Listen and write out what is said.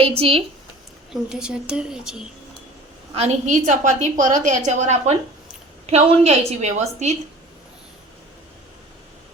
घ्यायची. आणि त्याच्यात ठेवायची. आणि ही चपाती परत याच्यावर आपण ठेवून घ्यायची व्यवस्थित.